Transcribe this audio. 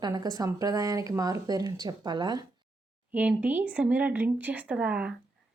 కనుక సంప్రదాయానికి మారుపేరని చెప్పాలా? ఏంటి, సమీరా డ్రింక్ చేస్తుందా?